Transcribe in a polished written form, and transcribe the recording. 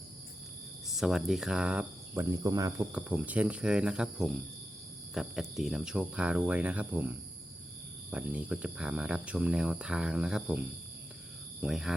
สวัสดีครับ วันนี้ก็มาพบกับผมเช่นเคยนะครับผม กับแอดตีนำโชคพารวยนะครับผม วันนี้ก็จะพามารับชมแนวทางนะครับผม หวยฮา